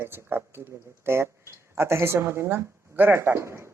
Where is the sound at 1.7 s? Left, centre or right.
Right.